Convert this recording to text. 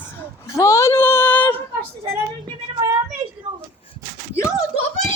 Faul var. Kaçtı sen az önce benim ayağımı ezdin oğlum. Ya topu.